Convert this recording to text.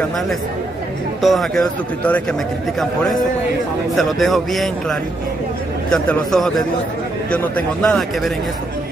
Canales, todos aquellos suscriptores que me critican por eso, se los dejo bien clarito, que ante los ojos de Dios yo no tengo nada que ver en eso.